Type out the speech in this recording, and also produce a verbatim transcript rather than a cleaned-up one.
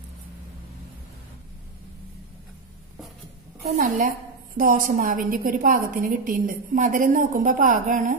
അപ്പോൾ നല്ല ദോശമാവിന്റെ ഒക്കെ ഒരു പാകത്തിന് കിട്ടിയിട്ടുണ്ട്. മധുരം നോക്കുമ്പോൾ പാകമാണ്.